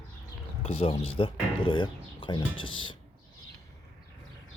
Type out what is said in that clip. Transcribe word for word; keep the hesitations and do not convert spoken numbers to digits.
Kızağımızı da buraya kaynatacağız.